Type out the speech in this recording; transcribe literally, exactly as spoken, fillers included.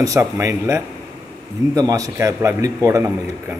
Of மைண்டில் இந்த மாதம் கேர்ஃபுல்லாக விழிப்போடு நம்ம இருக்கணும்.